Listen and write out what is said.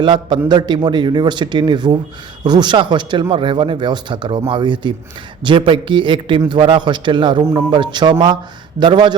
15 ટીમોની યુનિવર્સિટીની રૂસા હોસ્ટેલમાં રહેવાની વ્યવસ્થા કરવામાં આવી હતી, જે પૈકી એક ટીમ દ્વારા હોસ્ટેલના રૂમ નંબર 6માં દરવાજો.